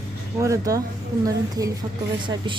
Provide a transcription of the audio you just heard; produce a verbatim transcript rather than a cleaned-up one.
Bu arada bunların telif hakkı vesaire bir